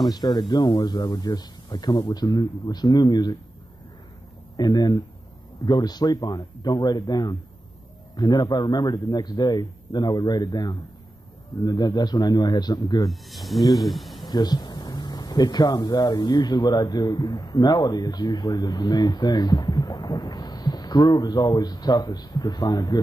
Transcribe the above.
I started doing was I come up with some new music and then go to sleep on it. Don't write it down. And then if I remembered it the next day, then I would write it down. And that's when I knew I had something good. Music just, it comes out of you. Usually what I do, melody is usually the main thing. Groove is always the toughest to find a good